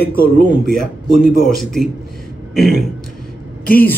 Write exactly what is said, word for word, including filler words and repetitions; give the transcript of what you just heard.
Columbia University quiso.